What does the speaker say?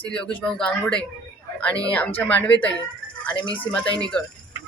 योगेशभाऊ गांगुडे आणि आमच्या मांडवेताई आणि मी सीमाताई निगळ.